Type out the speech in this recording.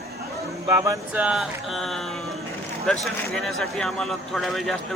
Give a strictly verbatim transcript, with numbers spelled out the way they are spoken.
बाबांचा अं, दर्शन घेण्यासाठी आम्हाला थोडा वेळ जास्त.